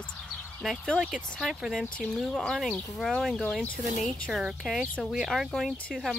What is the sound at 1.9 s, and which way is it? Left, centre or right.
Speech, centre.